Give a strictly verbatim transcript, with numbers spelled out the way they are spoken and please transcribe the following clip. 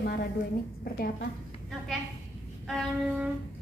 Mara dua ini seperti apa? Oke. Em,